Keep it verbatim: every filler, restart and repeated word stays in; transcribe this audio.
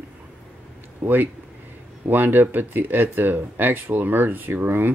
Wait, wind up at the at the actual emergency room.